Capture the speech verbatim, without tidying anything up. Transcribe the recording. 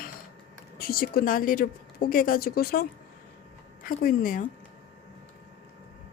뒤집고 난리를 뽀개가지고서 하고 있네요.